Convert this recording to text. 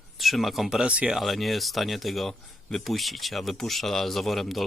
Trzyma kompresję, ale nie jest w stanie tego wypuścić, a wypuszcza zaworem.